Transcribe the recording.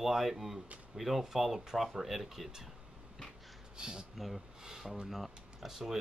Polite and we don't follow proper etiquette. No, probably not. That's the way.